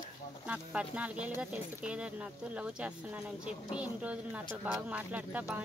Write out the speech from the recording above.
నాకు 14 ఏళ్ళుగా తెలుసు కేదార్నాథ్ లవ్ చేస్తున్నానని చెప్పి ఇన్ని రోజులు నాతో బాగా మాట్లాడుతా బాగా.